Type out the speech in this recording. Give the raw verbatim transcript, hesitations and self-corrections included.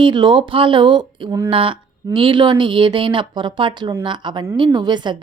నీ లోపాలు ఉన్నా, నీలోని ఏదైనా పొరపాట్లున్నా అవన్నీ నువ్వే సర్ది.